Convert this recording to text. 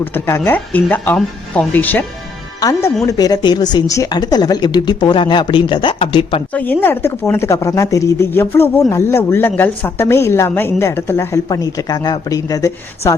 கொடுத்துருக்காங்க இந்த ஆம் ஃபவுண்டேஷன். அந்த 3 பேரை தேர்வு செஞ்சு அடுத்த லெவல் எப்படி எப்படி போறாங்க அப்படின்றத அப்டேட் பண்ண. ஸோ இந்த இடத்துக்கு போனதுக்கு அப்புறம் தான் தெரியுது எவ்வளவோ நல்ல உள்ளங்கள் சத்தமே இல்லாம இந்த இடத்துல ஹெல்ப் பண்ணிட்டு இருக்காங்க அப்படின்றது. ஸோ.